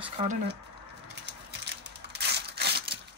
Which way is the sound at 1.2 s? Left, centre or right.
Right.